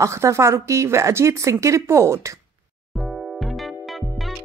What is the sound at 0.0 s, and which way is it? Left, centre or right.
A woman's voice, right.